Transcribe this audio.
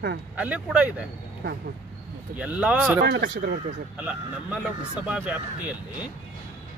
ಅಲ್ಲಿ ಕೂಡ ಇದೆ. ಎಲ್ಲ ಮತಕ್ಷೇತ್ರ ಬರ್ತದೆ ಸರ್? ಅಲ್ಲ, ನಮ್ಮ ಲೋಕಸಭಾ ವ್ಯಾಪ್ತಿಯಲ್ಲಿ.